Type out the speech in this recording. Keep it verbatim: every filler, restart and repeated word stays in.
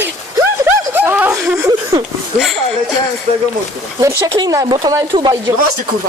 Kurwa, leciałem z tego murku. Nie przeklinaj, bo to na YouTube'a idzie. No właśnie, kurwa.